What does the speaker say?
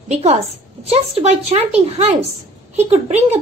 Because just by chanting hymns, he could bring a